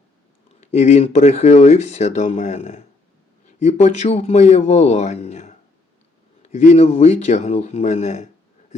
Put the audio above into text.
І він прихилився до мене і почув моє волання. Він витягнув мене.